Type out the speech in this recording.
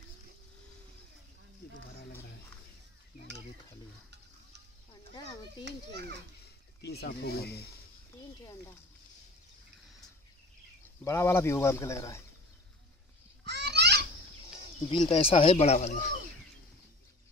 ये तो भरा लग रहा है। नहीं, ये भी खाली है। अंडा हम तीन ठे अंडा। तीन सांप हो गए। तीन ठे अंडा। बड़ा वाला भी होगा हमको लग रहा है। बिल तो ऐसा है बड़ा वाला।